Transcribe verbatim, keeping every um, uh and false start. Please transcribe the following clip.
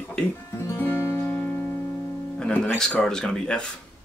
E. And then the next chord is gonna be F.